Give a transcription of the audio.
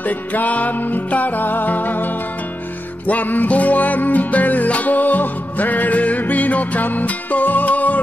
Te cantará cuando ante la voz del vino cantor.